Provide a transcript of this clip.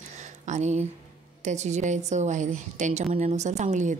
आणि त्याची जी काही चव आहे त्यांच्या म्हणण्यानुसार चांगली येते.